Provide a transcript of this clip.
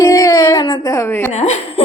বানাতে হবে না।